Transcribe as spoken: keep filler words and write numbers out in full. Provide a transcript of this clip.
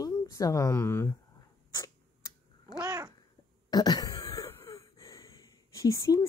Seems, um... she seems